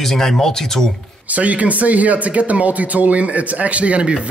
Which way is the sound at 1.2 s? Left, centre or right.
Right.